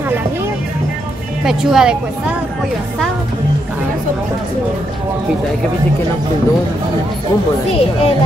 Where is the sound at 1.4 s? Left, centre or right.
Centre.